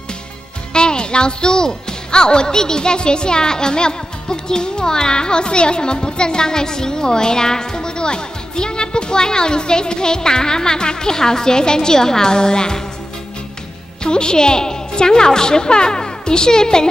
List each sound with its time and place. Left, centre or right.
0.7 s a woman's voice: left
14.0 s a woman's voice: left